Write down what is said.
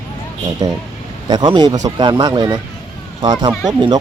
แต่เขามีประสบการณ์มากเลยนะ พอทำปุ๊บนี่นก